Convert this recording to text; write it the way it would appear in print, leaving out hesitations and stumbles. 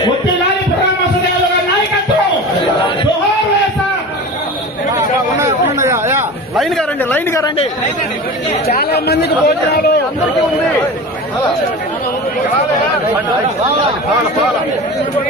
వర్ధిల్లాలి బుర్రా మసూద్ యాదవ్ గారి నాయకత్వం. జోహార్ వైఎస్ఆర్. లైన్ గా రండి, లైన్ గా రండి. చాలా మందికి భోజనాలు అందరికీ ఉంది.